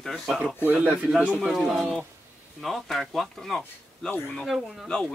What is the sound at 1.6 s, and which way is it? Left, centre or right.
Speech, centre.